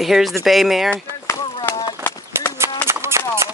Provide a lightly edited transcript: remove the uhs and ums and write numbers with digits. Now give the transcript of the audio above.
Here's the bay mare.